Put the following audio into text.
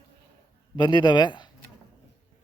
ಬಂದಿದ್ದಾವೆ.